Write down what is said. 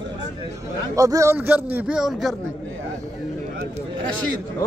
بيعوا القرني، بيعوا القرني. رشيد.